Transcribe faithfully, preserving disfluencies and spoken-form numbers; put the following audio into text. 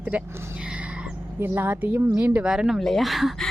எல்லாத்தையும் மீண்டு வரணும் இல்லையா?